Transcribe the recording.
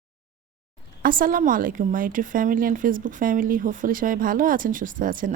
আসসালামু আলাইকুম my YouTube family and Facebook family, hopefully সবাই ভালো আছেন, সুস্থ আছেন।